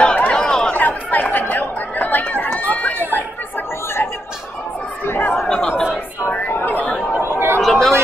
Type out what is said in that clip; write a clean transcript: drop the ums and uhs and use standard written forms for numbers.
And I was like, I know, like, for some reason I didn't. Sorry. There's a million.